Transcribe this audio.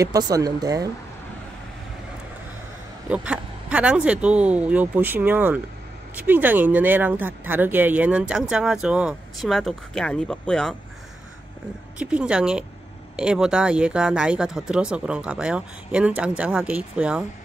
예뻤었는데. 요 파랑새도 요 보시면 키핑장에 있는 애랑 다르게 얘는 짱짱하죠. 치마도 크게 안 입었고요. 키핑장에 애보다 얘가 나이가 더 들어서 그런가 봐요. 얘는 짱짱하게 입고요.